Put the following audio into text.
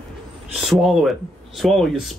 Swallow it. Swallow, you.